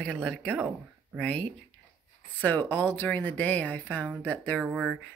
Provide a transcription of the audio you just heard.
I got to let it go, right? So all during the day, I found that there were